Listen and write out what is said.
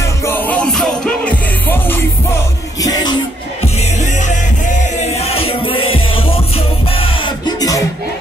Before we fuck, can you clear that head and I am ready? I want your vibe. Yeah.